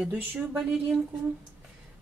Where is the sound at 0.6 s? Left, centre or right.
Centre.